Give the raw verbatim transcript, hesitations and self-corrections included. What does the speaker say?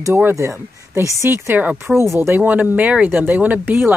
Adore them. They seek their approval. They want to marry them. They want to be like